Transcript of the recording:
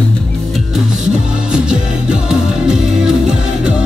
Słodkiego, miłego.